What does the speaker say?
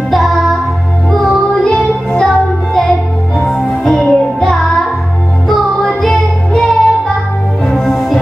Всегда будет солнце, всегда будет небо.